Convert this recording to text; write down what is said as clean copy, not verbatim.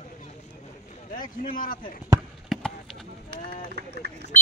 देख हिने मारा थे।